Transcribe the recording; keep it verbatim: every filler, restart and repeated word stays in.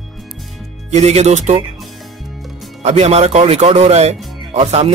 ये देखिए दोस्तों, अभी हमारा कॉल रिकॉर्ड हो रहा है और सामने।